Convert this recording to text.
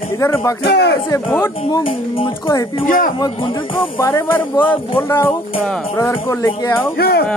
इधर बाक्सा से बहुत मुझको हैप्पी हुआ। मैं गुंजन को बारे बार बोल रहा हूँ, ब्रदर को लेके आओ।